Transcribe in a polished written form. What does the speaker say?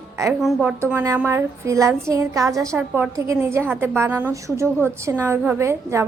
এখন বর্তমানে আমার ফ্রিল্যান্সিংয়ের কাজ আসার পর থেকে নিজে হাতে বানানোর সুযোগ হচ্ছে না ওইভাবে।